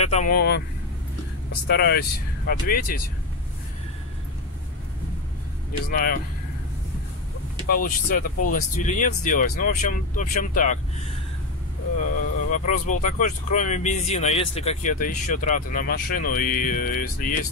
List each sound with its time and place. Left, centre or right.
0.0 s speech: left
1.7 s speech: left
5.9 s speech: left
7.6 s speech: left
12.4 s speech: left